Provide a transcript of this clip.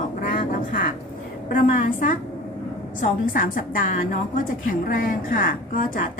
อกรากแล้วค่ะ ประมาณสัก 2-3 สัปดาห์น้องก็จะแข็งแรงค่ะ ก็จะ